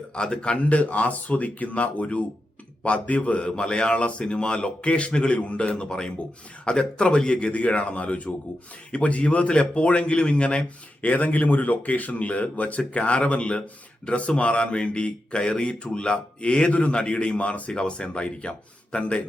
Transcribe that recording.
അത് കണ്ട് ആസ്വദിക്കുന്ന ഒരു പതിവ് മലയാള സിനിമ ലൊക്കേഷനുകളിൽ ഉണ്ട് എന്ന് പറയുമ്പോൾ അത് എത്ര വലിയ ഗതികേടാണെന്ന് ആലോചിച്ച് നോക്കൂ. ഇപ്പോൾ ജീവിതത്തിൽ എപ്പോഴെങ്കിലും ഇങ്ങനെ ഏതെങ്കിലും ഒരു ലൊക്കേഷനിൽ വച്ച് കാരവനിൽ ഡ്രസ്സ് മാറാൻ വേണ്ടി കയറിയിട്ടുള്ള ഏതൊരു നടിയുടെയും മാനസികാവസ്ഥ എന്തായിരിക്കാം? തന്റെ